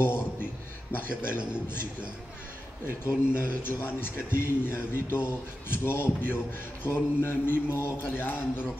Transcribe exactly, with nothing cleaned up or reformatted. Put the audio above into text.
Ricordi, ma che bella musica, eh, con Giovanni Scatigna, Vito Scoppio, con Mimmo Caliandro.